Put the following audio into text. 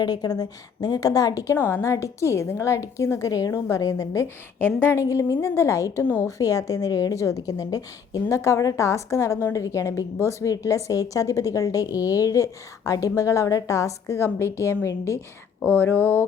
ഇടയിൽ കിടന്ന് നിങ്ങൾക്കെന്താ അടിക്കണോ? എന്നാൽ അടിക്ക്, നിങ്ങൾ അടിക്കുന്നൊക്കെ രേണുവും പറയുന്നുണ്ട്. എന്താണെങ്കിലും ഇന്നെന്താ ലൈറ്റൊന്നും ഓഫ് ചെയ്യാത്തതെന്ന് രേണു ചോദിക്കുന്നുണ്ട്. ഇന്നൊക്കെ അവിടെ ടാസ്ക് നടന്നുകൊണ്ടിരിക്കുകയാണ്. ബിഗ് ബോസ് വീട്ടിലെ സ്വേച്ഛാധിപതികളുടെ 7 അടിമകൾ അവിടെ ടാസ്ക് കംപ്ലീറ്റ് ചെയ്യാൻ വേണ്ടി ഓരോ